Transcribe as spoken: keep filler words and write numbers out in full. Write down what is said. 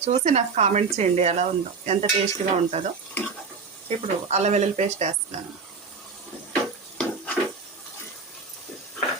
చూసి నాకు కామెంట్ చేయండి ఎలా ఉందో, ఎంత టేస్ట్గా ఉంటుందో. ఇప్పుడు అల్లం వెల్లుల్లి పేస్ట్ వేస్తున్నాను.